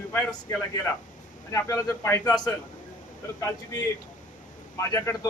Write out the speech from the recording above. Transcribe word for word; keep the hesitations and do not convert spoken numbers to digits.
Virus केला गेला. आणि आपल्याला जर पाहायचं असेल तर कालची ती माझ्याकडे तो.